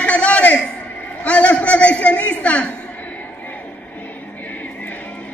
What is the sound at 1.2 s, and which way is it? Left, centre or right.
A man's voice, left.